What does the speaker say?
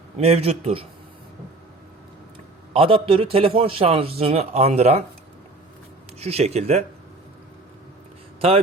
Mevcuttur. Adaptörü telefon şarjını andıran şu şekilde. Type.